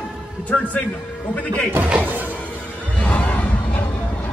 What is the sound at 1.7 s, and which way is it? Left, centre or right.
Speech, right.